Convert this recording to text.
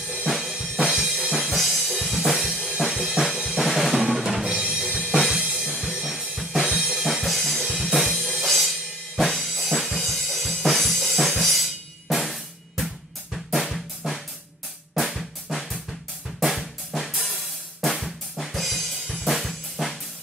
(no speech)